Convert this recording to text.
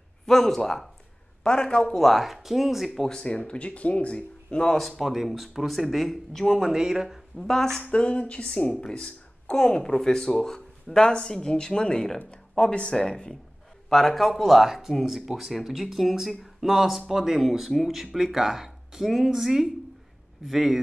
Vamos lá! Para calcular 15% de 15, nós podemos proceder de uma maneira bastante simples. Como, professor? Da seguinte maneira. Observe. Para calcular 15% de 15, nós podemos multiplicar 15 vezes